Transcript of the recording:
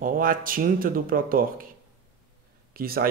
Ó a tinta do ProTorque, que saiu